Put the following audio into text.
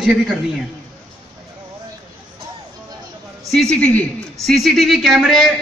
मुझे भी करनी है। सीसीटीवी कैमरे।